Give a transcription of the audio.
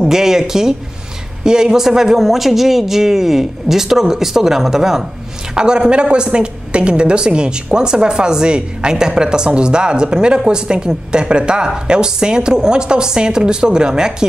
Buguei aqui. E aí você vai ver um monte de histograma, tá vendo? Agora, a primeira coisa que você tem que entender é o seguinte: quando você vai fazer a interpretação dos dados, a primeira coisa que você tem que interpretar é o centro, onde está o centro do histograma? É aqui,